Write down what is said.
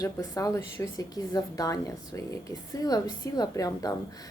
Вже писала щось, якісь завдання свої, якісь сила, сіла прям там.